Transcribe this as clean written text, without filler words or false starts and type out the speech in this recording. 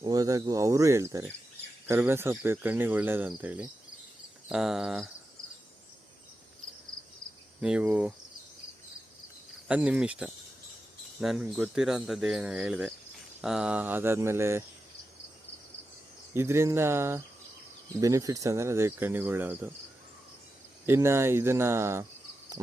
ಹೋದಾಗೂ ಅವರು ಹೇಳ್ತಾರೆ ಕರಿಬೇವಿನ ಸೊಪ್ಪು ಕಣ್ಣಿಗೆ ಒಳ್ಳೇದು ಅಂತೇಳಿ. ನೀವು ಅದು ನಿಮ್ಮಿಷ್ಟ, ನನಗೆ ಗೊತ್ತಿರೋ ಅಂಥದ್ದು ಏನೋ ಹೇಳಿದೆ. ಅದಾದಮೇಲೆ ಇದರಿಂದ ಬೆನಿಫಿಟ್ಸ್ ಅಂದರೆ ಅದೇ ಕಣ್ಣಿಗೆ ಒಳ್ಳೆಯದು. ಇನ್ನು ಇದನ್ನು.